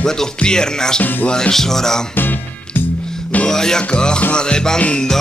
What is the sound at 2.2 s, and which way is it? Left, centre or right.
Music, left.